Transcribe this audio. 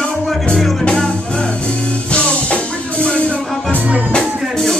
No one can heal and die for us. So we just want to tell him how much we appreciate him.